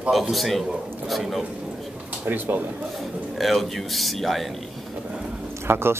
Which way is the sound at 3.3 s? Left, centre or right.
Centre.